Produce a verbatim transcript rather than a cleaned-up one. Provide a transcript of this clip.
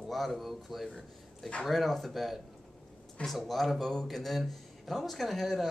A lot of oak flavor, like right off the bat. There's a lot of oak, and then it almost kind of had.